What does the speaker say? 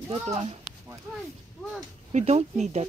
That one. We don't need that.